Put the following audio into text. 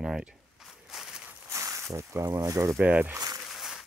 Night. But when I go to bed,